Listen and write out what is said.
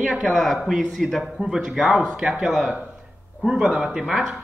Tem aquela conhecida curva de Gauss, que é aquela curva na matemática.